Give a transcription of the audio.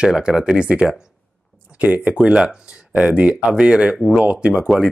C'è la caratteristica che è quella di avere un'ottima qualità.